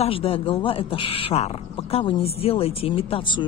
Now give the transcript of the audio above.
Каждая голова – это шар. Пока вы не сделаете имитацию